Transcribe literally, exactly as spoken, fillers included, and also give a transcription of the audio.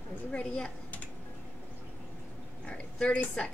Are you ready yet? All right, thirty seconds.